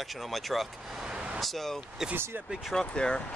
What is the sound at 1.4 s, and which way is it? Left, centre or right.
Speech, centre.